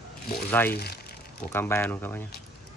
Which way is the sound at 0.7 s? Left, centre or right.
Left.